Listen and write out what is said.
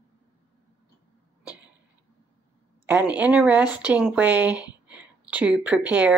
An interesting way to prepare.